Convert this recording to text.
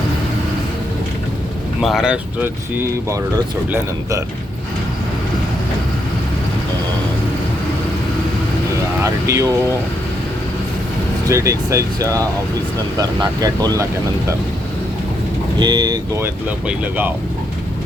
महाराष्ट्राची बॉर्डर सोडल्यानंतर RTO, state एक्साईजच्या ऑफिसनंतर, नाक्या, toll नाक्यानंतर हे गोव्यातलं पहिलं गाव.